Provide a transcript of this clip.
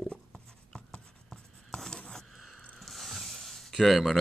Okay, my